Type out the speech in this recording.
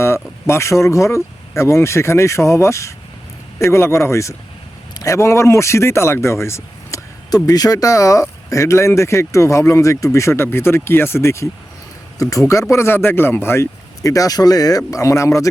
বাসর ঘর এবং সেখানেই সহবাস এগুলা করা হয়েছে এবং আবার মসজিদেই তালাক দেওয়া হয়েছে। তো বিষয়টা হেডলাইন দেখে একটু ভাবলাম যে একটু বিষয়টা ভিতরে কি আছে দেখি। তো ঢোকার পরে যা দেখলাম ভাই, এটা আসলে মানে আমরা যে